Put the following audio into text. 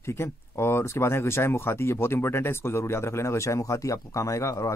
ठीक है। और उसके बाद है ग़िशाए मुखाती, ये बहुत इंपॉर्टेंट है, इसको जरूर याद रख लेना। ग़िशाए मुखाती आपको काम आएगा और।